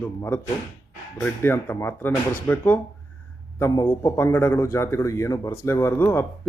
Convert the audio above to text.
ಮರೆತು ರೆಡ್ಡಿ ಅಂತ ಮಾತ್ರನೇ ಬರೆಸಬೇಕು. ತಮ್ಮ ಉಪ ಪಂಗಡಗಳು, ಜಾತಿಗಳು ಏನೂ ಬರೆಸಲೇಬಾರದು. ಅಪ್ಪಿ.